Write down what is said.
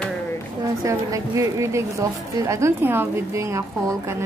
So I'm like really exhausted. I don't think I'll be doing a haul kind of.